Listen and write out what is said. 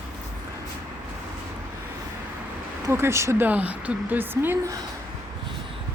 Поки що, да, тут без змін.